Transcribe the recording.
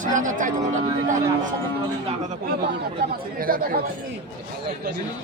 আলাদা করে।